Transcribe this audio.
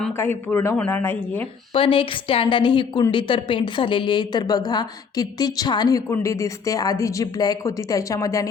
काही पूर्ण होणार नाहीये. पण एक स्टँड आणि ही कुंडी तर पेंट झालेली आहे. तर बघा किती छान ही कुंडी दिसते. आधी जी ब्लॅक होती त्याच्यामध्ये आणि.